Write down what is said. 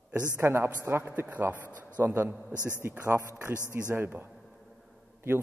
Es ist keine abstrakte Kraft, sondern es ist die Kraft Christi selber, die uns